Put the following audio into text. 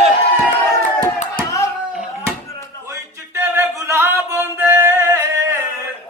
کوئی چٹے وے گلاب ہوندے۔